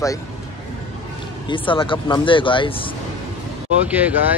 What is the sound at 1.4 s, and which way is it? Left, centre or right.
Speech, centre.